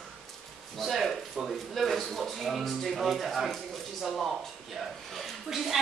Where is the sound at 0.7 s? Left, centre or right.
Centre.